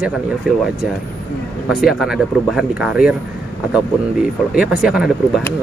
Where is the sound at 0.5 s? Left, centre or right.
Centre.